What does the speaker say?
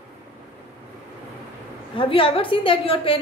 Have you ever seen that your parents